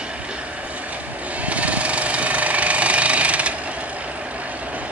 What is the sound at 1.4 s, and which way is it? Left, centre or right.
Engine, right.